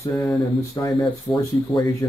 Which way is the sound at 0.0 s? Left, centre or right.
Centre.